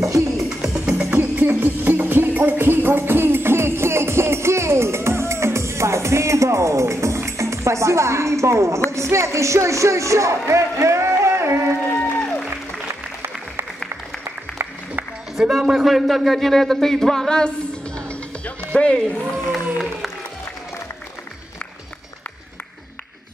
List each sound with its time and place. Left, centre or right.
0.0 s music: right
0.7 s music: right
8.9 s speech: right
11.9 s music: left
15.3 s a man's voice: centre
17.9 s music: centre
19.3 s a sound: centre